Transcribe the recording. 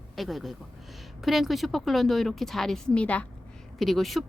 아이고 아이고 아이고. 프랭크 슈퍼클론도 이렇게 잘 있습니다. 그리고.